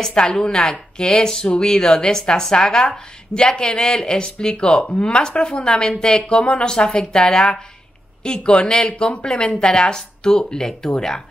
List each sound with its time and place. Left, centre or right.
0.1 s a woman's voice: left